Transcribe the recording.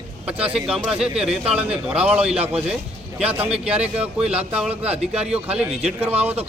50 ગામડા છે, તે રેતાળ અને ધોરાવાળો ઇલાકો છે. ત્યાં તમે ક્યારેક કોઈ લાગતા વળગતા અધિકારીઓ ખાલી વિઝિટ કરવા આવો તો.